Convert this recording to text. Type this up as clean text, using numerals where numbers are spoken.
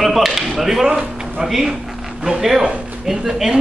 El palo. La víbora, aquí, bloqueo.